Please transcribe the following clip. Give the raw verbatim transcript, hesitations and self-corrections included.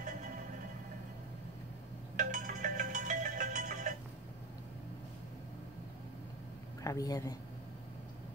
Probably heaven.